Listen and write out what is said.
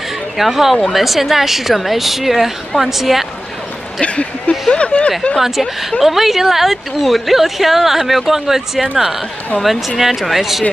然后我们现在是准备去逛街，对，对，逛街。我们已经来了5、6天了，还没有逛过街呢。我们今天准备去。